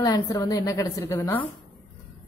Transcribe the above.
answer வந்து என்ன கிடைச்சிருக்குதுன்னா